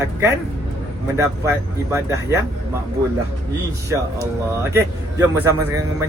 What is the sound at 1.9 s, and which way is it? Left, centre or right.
Speech, centre.